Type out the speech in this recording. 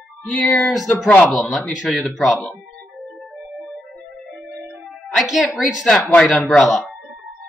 Here's the problem. Let me show you the problem. I can't reach that white umbrella.